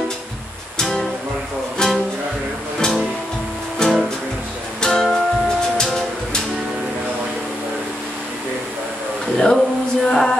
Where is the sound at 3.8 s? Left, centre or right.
Centre.